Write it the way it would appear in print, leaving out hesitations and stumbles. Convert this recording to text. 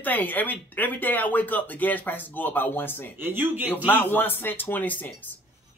Thing every day I wake up, the gas prices go up by 1 cent. And you get if not 1 cent, 20 cents.